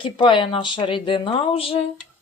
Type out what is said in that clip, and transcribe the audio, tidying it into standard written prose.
Кипає наша рідина вже.